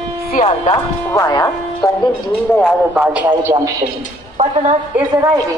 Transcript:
Sealdah via Pandit Deen Dayal Upadhyay Junction. Patna is arriving.